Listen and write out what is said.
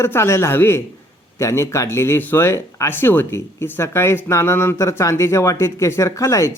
चालायला हवी. त्याने काढलेली सोय अशी होती की सकाळी स्नानानंतर चांदीच्या वाटीत केशर खालायचे.